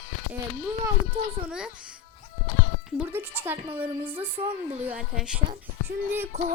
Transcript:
Bunu aldıktan sonra da buradaki çıkartmalarımız da son buluyor arkadaşlar. Şimdi kova.